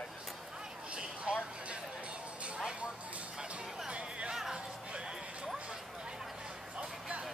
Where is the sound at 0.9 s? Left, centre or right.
Right.